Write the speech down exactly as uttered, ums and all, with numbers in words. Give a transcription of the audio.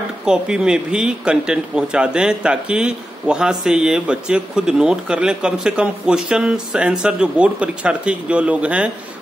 Copy में भी content पहुंचा दें ताकि वहां से ये बच्चे खुद नोट कर लें। कम से कम क्वेश्चन आंसर जो बोर्ड परीक्षार्थी जो लोग हैं।